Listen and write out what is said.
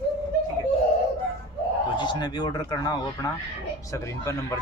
ठीक है। तो जिसने भी ऑर्डर करना हो अपना स्क्रीन पर नंबर।